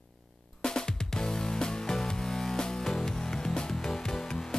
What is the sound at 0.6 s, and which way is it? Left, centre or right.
Music, centre.